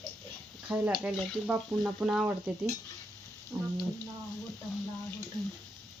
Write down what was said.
खायला काय ती बापूंना पण आवडते ती. आणि गोटमला गोटम.